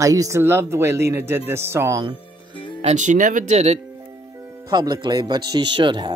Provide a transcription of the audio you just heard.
I used to love the way Lena did this song, and she never did it publicly, but she should have.